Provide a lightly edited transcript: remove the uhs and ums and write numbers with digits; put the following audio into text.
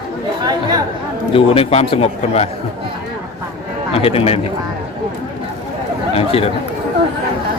อยู่ในความสงบคนว่า เอาเฮ็ดจังไดนี่ เอาสิแล้ว